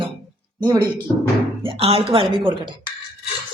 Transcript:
നീ ഇവിടെ ഇരിക്കും, ആൾക്ക് വിളമ്പി കൊടുക്കട്ടെ.